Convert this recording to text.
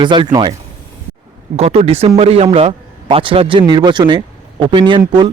Result নয়। গত ডিসেম্বরেই আমরা 5 রাজ্যের নির্বাচনে ওপিনিয়ন পোল।